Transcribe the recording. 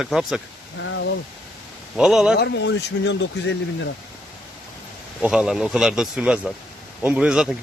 Ne yapsak? Ha, alalım. Vallahi lan. Var mı 13 milyon 950 bin lira? Oha lan, o kadar da sürmez lan. Oğlum buraya zaten.